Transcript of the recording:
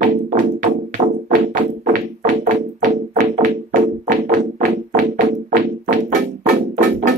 (no speech)